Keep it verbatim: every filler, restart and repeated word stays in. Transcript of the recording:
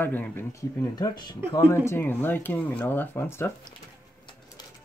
And been keeping in touch and commenting and liking and all that fun stuff.